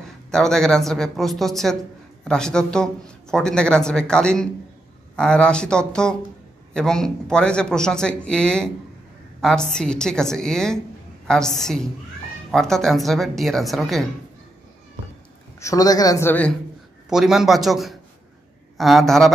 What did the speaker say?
13 দাগের অ্যান্সার হবে প্রস্থচ্ছেদ রাশিতত্ত্ব। 14 দাগের অ্যান্সার হবে কালীন রাশিতত্ত্ব। এবং পরে যে প্রশ্ন আছে এ আর সি, ঠিক আছে, এ আর সি, অর্থাৎ অ্যান্সার হবে ডি এর অ্যান্সার। ওকে, 16 দাগের অ্যান্সার হবে পরিমাণবাচক ধারাবাহিক।